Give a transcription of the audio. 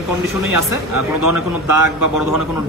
কন্ডিশনেই আছে, কোনো ধরনের কোনো দাগ বা বড় ধরনের কোনো।